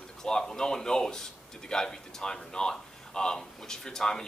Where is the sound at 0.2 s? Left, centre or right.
Centre.